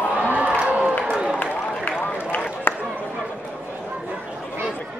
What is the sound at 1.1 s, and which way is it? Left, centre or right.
Run, centre.